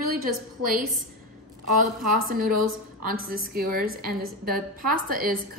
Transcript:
Really just place all the pasta noodles onto the skewers, and the pasta is